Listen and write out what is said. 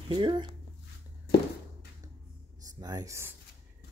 Here. It's nice.